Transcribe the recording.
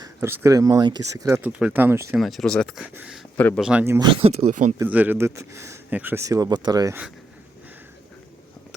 Розкриємо маленький секрет, тут в альтаночці навіть розетка. При бажанні можна телефон підзарядити, якщо сіла батарея.